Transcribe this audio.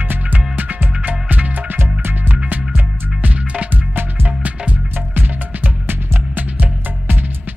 (no speech)